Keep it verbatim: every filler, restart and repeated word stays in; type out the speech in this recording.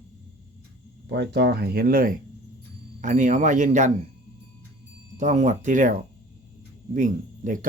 ปล่อยต่อให้เห็นเลย อันนี้เอามายืนยัน ต้องงวดที่แล้ว วิ่งได้